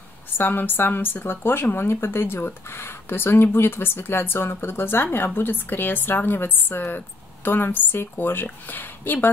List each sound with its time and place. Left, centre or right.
0.4 s speech: left